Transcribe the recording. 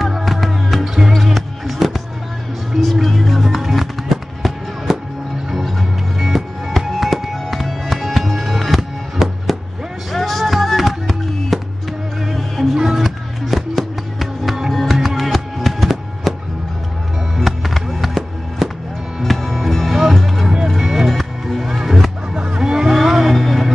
Brighter day, 'cause life is beautiful that way. There's still another game to play, and life is beautiful that way.